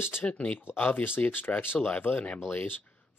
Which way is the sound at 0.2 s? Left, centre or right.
Left.